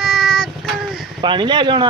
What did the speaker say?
پانی لے کے آؤنا۔